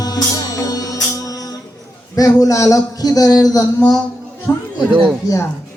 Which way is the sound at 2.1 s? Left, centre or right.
Left.